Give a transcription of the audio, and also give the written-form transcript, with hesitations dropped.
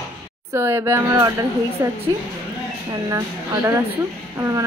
Show ଏବେ ଆମର order ହେଇସାରିଛି। ଅର୍ଡ଼ର ଆସୁ ଆପଣମାନେ।